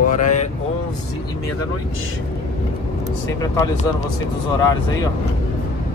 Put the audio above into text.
Agora é 11:30 da noite. Sempre atualizando vocês dos horários aí, ó.